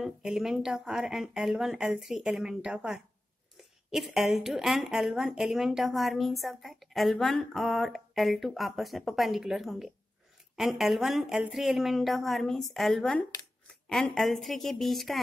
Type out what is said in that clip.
Element of R and L1 L3 element of R. If L2 and L1 element of R means of that L1 और L2 आपस में perpendicular होंगे and L1 L3 element of R means L1 and L3 के बीच का।